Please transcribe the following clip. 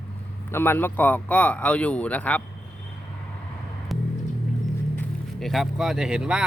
น้ำมันมะกอกก็เอาอยู่นะครับ นี่ครับก็จะเห็นว่า